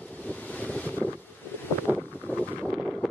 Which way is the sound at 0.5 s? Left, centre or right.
Left.